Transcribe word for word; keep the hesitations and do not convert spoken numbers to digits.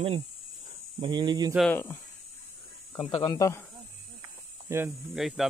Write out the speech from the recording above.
Mahilig yun sa kanta-kanta. Yan guys, dami.